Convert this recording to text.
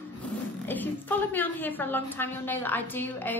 If you've followed me on here for a long time, you'll know that I do own